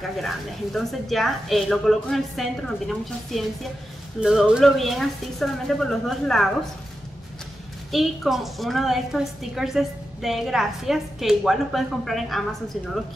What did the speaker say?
Grandes. Entonces ya lo coloco en el centro, no tiene mucha ciencia, lo doblo bien así solamente por los dos lados y con uno de estos stickers de gracias, que igual los puedes comprar en Amazon si no los